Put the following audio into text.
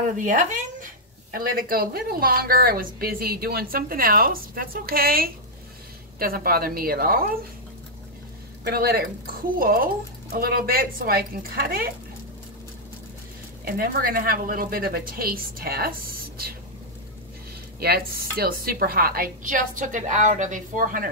Out of the oven. I let it go a little longer. I was busy doing something else, but that's okay. Doesn't bother me at all. I'm gonna let it cool a little bit so I can cut it. And then we're gonna have a little bit of a taste test. Yeah, it's still super hot. I just took it out of a 400.